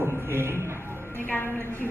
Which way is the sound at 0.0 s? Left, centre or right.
Right.